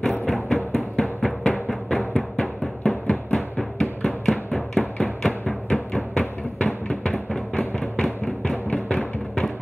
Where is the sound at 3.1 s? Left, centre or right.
Centre.